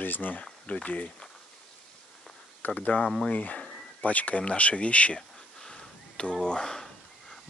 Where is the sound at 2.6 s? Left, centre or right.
Left.